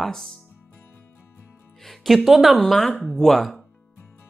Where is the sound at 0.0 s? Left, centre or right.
Centre.